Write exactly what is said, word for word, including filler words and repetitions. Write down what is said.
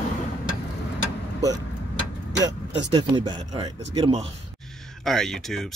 But yeah, that's definitely bad. All right, let's get them off. All right, YouTube.